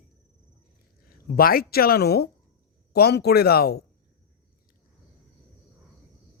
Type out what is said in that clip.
Bike চালানো কম করে দাও।